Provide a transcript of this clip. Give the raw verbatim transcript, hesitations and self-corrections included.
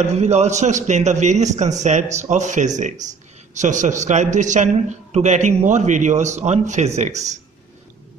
We will also explain the various concepts of physics. So subscribe this channel to getting more videos on physics.